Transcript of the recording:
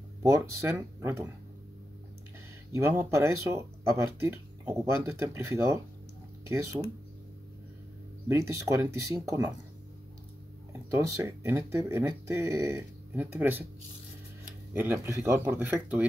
Por Send Return. Y vamos para eso a partir ocupando este amplificador, que es un British 45 Nord. Entonces, en este preset, el amplificador por defecto viene.